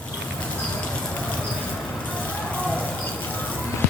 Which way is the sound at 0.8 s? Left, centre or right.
Centre.